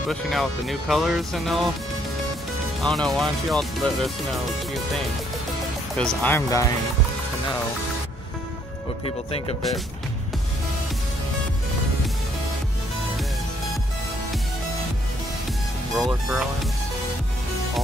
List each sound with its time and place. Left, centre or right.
0.1 s speech: centre
2.8 s speech: centre
9.0 s speech: centre
16.0 s speech: centre